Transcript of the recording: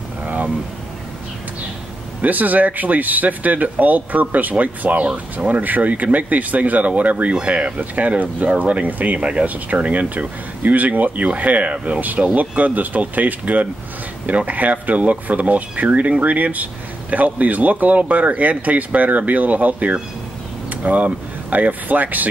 This is actually sifted all-purpose white flour. So I wanted to show you, you can make these things out of whatever you have. That's kind of our running theme, I guess it's turning into. Using what you have. It'll still look good, they'll still taste good. You don't have to look for the most period ingredients. To help these look a little better and taste better and be a little healthier, I have flaxseed.